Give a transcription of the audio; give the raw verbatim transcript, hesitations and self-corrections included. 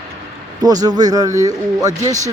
Тоже выиграли у Одещины.